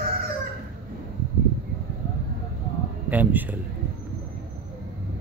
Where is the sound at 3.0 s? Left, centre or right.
Centre.